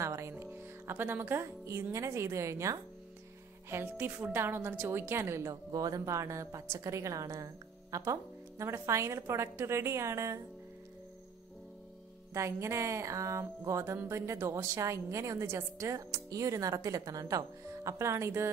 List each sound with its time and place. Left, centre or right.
0.0 s speech: right
3.9 s speech: right
5.7 s a woman's voice: right
12.4 s a woman's voice: right